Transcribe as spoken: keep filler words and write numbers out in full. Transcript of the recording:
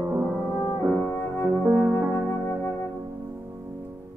(no speech)